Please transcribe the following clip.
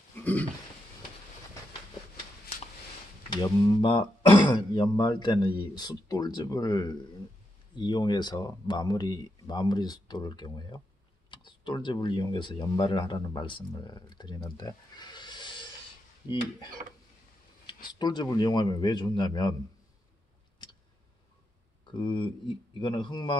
연마할 때는 이 숫돌즙을 이용해서 마무리 숫돌을 경우에요. 숫돌즙을 이용해서 연마를 하라는 말씀을 드리는데, 이 숫돌즙을 이용하면 왜 좋냐면, 이거는 흑마.